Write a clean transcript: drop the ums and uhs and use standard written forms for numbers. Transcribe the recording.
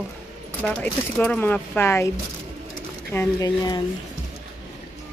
Baka ito siguro mga 5. Yan, ganyan.